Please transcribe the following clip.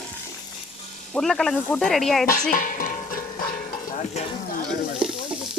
உருளைக்கிழங்கு கூட்டு ரெடி ஆயிடுச்சு.